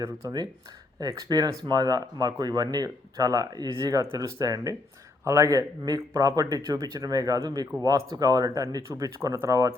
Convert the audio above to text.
జరుగుతుంది. ఎక్స్పీరియన్స్ మాకు ఇవన్నీ చాలా ఈజీగా తెలుస్తాయండి. అలాగే మీకు ప్రాపర్టీ చూపించడమే కాదు, మీకు వాస్తు కావాలంటే అన్నీ చూపించుకున్న తర్వాత.